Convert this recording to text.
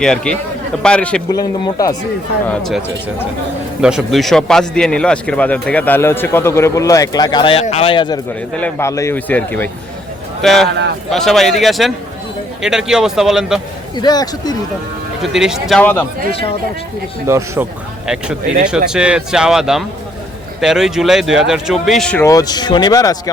আর কি। তো পায়ের শেপগুলো কিন্তু মোটা আছে। আচ্ছা আচ্ছা আচ্ছা আচ্ছা। দর্শক 205 দিয়ে নিল আজকের বাজার থেকে, তাহলে হচ্ছে কত করে বললো? 1,25,000 করে। তাহলে ভালোই হয়েছে আর কি ভাই। তা পাশা ভাই এদিকে আসেন, এটার কি অবস্থা বলেন তো? এটা 130 দাম। 130 চাওয়া দাম। জি, চাওয়া দাম 130। দর্শক 130 হচ্ছে চাওয়া দাম। 13ই জুলাই 2024 রোজ শনিবার আজকে।